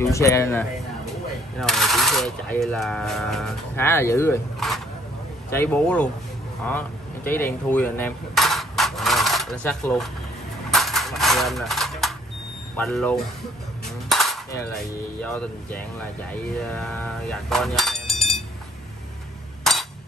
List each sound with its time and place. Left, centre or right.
0.0 s speech: centre
7.2 s speech: centre
10.7 s a sound: centre
12.7 s speech: centre
14.0 s cutlery: centre
15.2 s speech: centre
19.6 s clink: centre